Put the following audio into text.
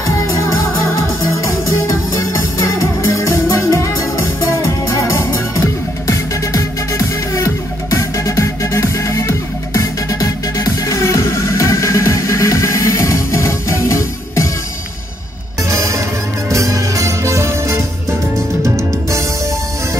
당신 없이 못 살아. 정말 나는 못 살아.